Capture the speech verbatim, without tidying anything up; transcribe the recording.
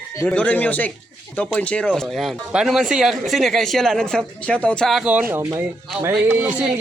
Dodoy Music two point zero. Oh, yan. Paano man siya, sino kay siya lang nag-shoutout sa akon. Oh, may may sin.